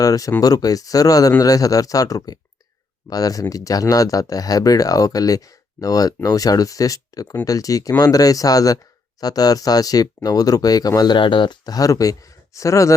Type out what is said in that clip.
100 रुपये, सर्वसाधारण दर आहे 7060 रुपये. बाजार समिती जालना जात आहे हायब्रिड आवक आले 968 क्विंटलची. किमान दर आहे 7690 रुपये, कमाल दर आहे 8010 रुपये, सर्व.